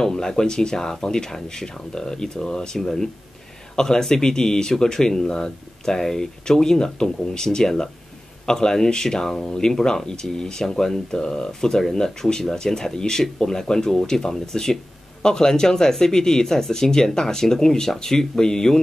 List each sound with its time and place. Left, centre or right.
0.0 s speech: centre